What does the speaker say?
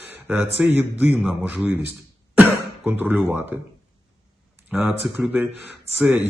Це єдина можливість контролювати цих людей. Це